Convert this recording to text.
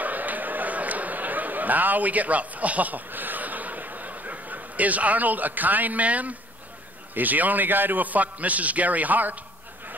Now we get rough. Oh. Is Arnold a kind man? He's the only guy to have fucked Mrs. Gary Hart.